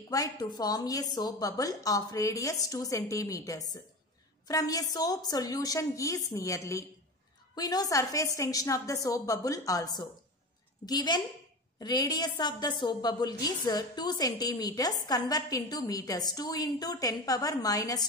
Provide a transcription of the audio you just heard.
Required to form a soap bubble of radius 2 centimeters from a soap solution is nearly. We know surface tension of the soap bubble also. Given radius of the soap bubble is 2 centimeters, convert into meters, 2 into 10 power minus